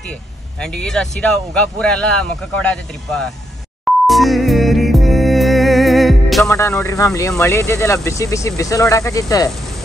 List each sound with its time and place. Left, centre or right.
0.6 s speech: centre
3.8 s music: centre